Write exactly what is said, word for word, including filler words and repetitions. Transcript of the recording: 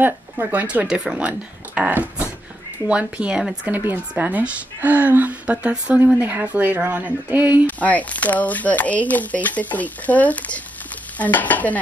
But we're going to a different one at one P M It's gonna be in Spanish, but that's the only one they have later on in the day. All right, so the egg is basically cooked. I'm just gonna